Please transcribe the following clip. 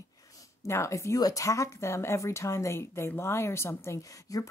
Now, if you attack them every time they lie or something, you're